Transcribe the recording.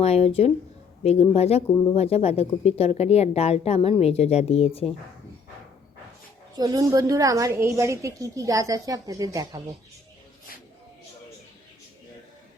আয়োজন। বেগুন ভাজা, কুমড়ো ভাজা, বাঁধাকপির তরকারি আর ডালটা আমার মেজোজা দিয়েছে। চলুন বন্ধুরা, আমার এই বাড়িতে কি কি গাছ আছে আপনাদের দেখাবো।